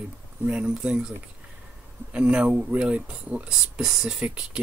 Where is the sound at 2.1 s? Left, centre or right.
Centre.